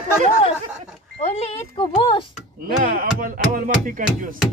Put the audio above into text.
Kubos. Only eat kubos. لا، أول ما في كنجوس.